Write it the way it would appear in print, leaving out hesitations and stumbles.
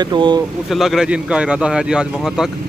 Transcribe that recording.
तो उसे लग रहा है जी इनका इरादा है जी आज वहाँ तक।